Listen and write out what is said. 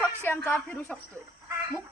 पक्षी आमचा फिरू शकतोय. मुक्त.